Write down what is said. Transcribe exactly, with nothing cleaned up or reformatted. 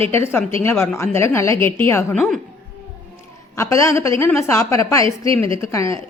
Litre சம்திங்கில் வரணும். அந்தளவுக்கு நல்லா கெட்டியாகணும். அப்போ தான் வந்து பார்த்திங்கன்னா நம்ம சாப்பிட்றப்ப ஐஸ்கிரீம் இதுக்கு க.